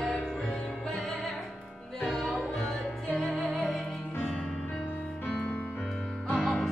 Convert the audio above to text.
Everywhere nowadays.